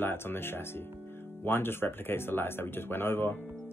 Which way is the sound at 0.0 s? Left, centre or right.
Left.